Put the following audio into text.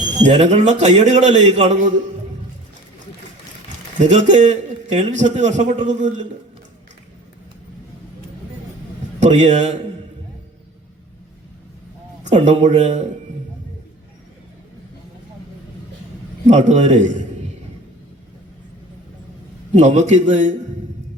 ജനങ്ങളുടെ കയ്യടികളല്ലേ ഈ കാണുന്നത്? നിങ്ങൾക്ക് കേൾവി ശക്തി നഷ്ടപ്പെട്ടിട്ടൊന്നുമില്ലല്ലോ. പ്രിയ കണ്ണമ്പുഴ നാട്ടുകാരെ, നമുക്കിന്ന്